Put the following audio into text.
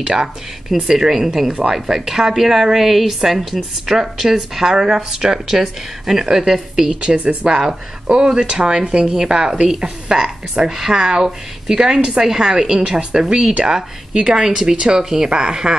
Considering things like vocabulary, sentence structures, paragraph structures, and other features as well. All the time thinking about the effect. So how, if you're going to say how it interests the reader, you're going to be talking about how